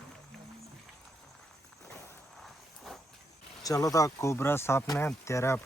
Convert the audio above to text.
ચલો, તો આ કોબરા સાપને અત્યારે.